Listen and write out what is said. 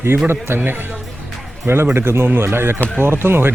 ഇവിടെ തന്നെ വിളവെടുക്കുന്നൊന്നുമല്ല, ഇതൊക്കെ പുറത്തുനിന്ന്.